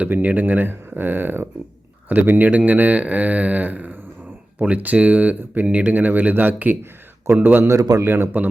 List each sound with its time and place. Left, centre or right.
0.1 s speech: right
7.7 s a man's voice: right
8.0 s speech: right